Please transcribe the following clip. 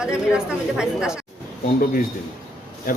আমি রাস্তার মধ্যে পাইছি। 15-20 দিন।